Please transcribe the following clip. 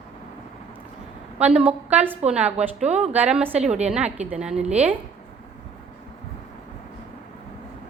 ಒಂದು 3/4 ಸ್ಪೂನ್ ಆಗುವಷ್ಟು ಗರಂ ಮಸಾಲೆ ಹುಡಿಯನ್ನು ಹಾಕಿದ್ದೆ ನಾನಿಲ್ಲಿ.